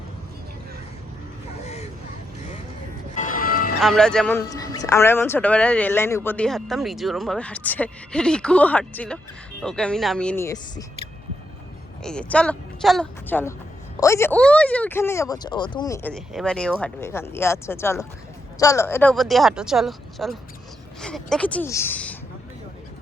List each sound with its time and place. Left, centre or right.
1.6 s a sound: left
3.2 s music: left
3.8 s speech: centre
12.0 s speech: centre